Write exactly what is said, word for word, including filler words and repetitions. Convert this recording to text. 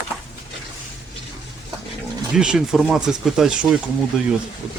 Більше інформації спитати, що і кому дають. От.